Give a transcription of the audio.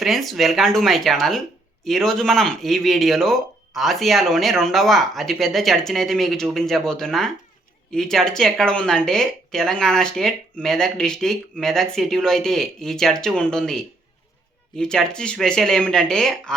Friends, welcome to my channel. ఈరోజు మనం ఈ వీడియోలో ఆసియాలోనే రెండవ అతిపెద్ద చర్చిని అయితే మీకు చూపించబోతున్నా. ఈ చర్చి ఎక్కడ ఉందంటే తెలంగాణ స్టేట్ మెదక్ డిస్టిక్ మెదక్ సిటీలో అయితే ఈ చర్చి ఉంటుంది. ఈ చర్చి స్పెషల్ ఏమిటంటే